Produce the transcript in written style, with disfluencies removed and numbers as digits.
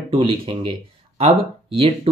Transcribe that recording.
2 लिखेंगे। अब ये 2।